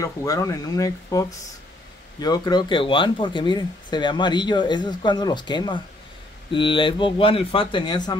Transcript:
Lo jugaron en un Xbox, yo creo que One, porque miren, se ve amarillo. Eso es cuando los quema. El Xbox One, el FAT, tenía esa.